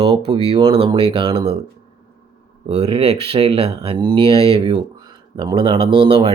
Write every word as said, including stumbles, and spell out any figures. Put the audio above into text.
Top view ആണ് നമ്മൾ ഈ കാണുന്നത്. ഒരു രക്ഷയില്ല, അന്യായ വ്യൂ. നമ്മൾ നടന്നു വന്ന വഴി.